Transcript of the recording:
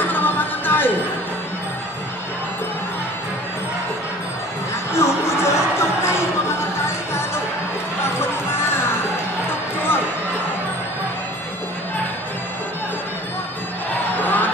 របស់បានដៃ លោកមួយជើងចុងដៃរបស់បានដៃតែលោកបាទคนមកទុកជាប់។